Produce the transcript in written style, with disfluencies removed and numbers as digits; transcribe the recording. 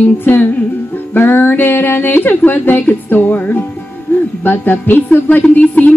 Washington burned it and they took what they could store. But the pace of life in D.C.